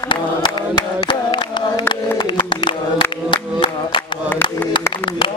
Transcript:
Maranatha, Alléluia, Alléluia.